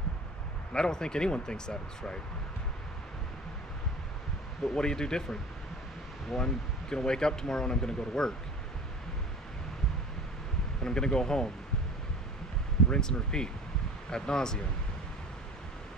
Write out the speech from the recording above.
And I don't think anyone thinks that it's right. But what do you do different? Well, I'm going to wake up tomorrow and I'm going to go to work. And I'm going to go home. Rinse and repeat. Ad nauseum.